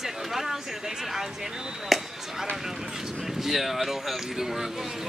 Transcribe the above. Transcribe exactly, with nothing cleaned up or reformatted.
Said LeBron Alexander. They said Alexander LeBron. So I don't know which is which. Yeah, I don't have either one of those.